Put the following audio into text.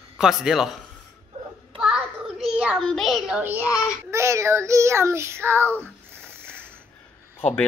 Kaj si delal? Padel Liam, belo je, belo Liam šel. Ko?